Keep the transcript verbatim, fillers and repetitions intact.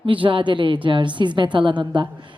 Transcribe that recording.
Mücadele ediyoruz hizmet alanında.